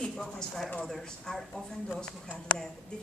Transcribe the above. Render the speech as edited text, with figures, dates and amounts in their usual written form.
People who inspire others are often those who have led.